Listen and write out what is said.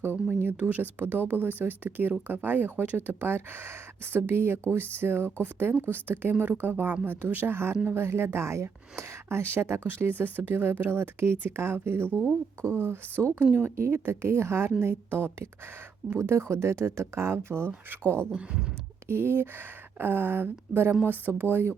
Мені дуже сподобалось ось такі рукава. Я хочу тепер собі якусь кофтинку з такими рукавами. Дуже гарно виглядає. А ще також Ліза собі вибрала такий цікавий лук, сукню і такий гарний топік. Буде ходити така в школу. І беремо з собою.